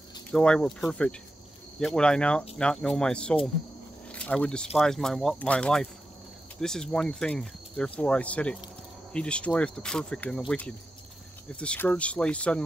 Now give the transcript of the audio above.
Though I were perfect, yet would I not know my soul. I would despise my life. This is one thing, therefore I said it. He destroyeth the perfect and the wicked. If the scourge slay suddenly,